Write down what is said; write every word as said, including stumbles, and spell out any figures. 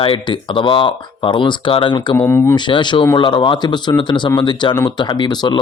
ആയിട്ട് അഥവാ ഫർള് നിസ്കാരങ്ങൾക്ക് മുമ്പും ശേഷവുമുള്ള റവാത്തിബ് സുന്നത്തിനെ സംബന്ധിച്ചാണ് മുത്ത് ഹബീബ്.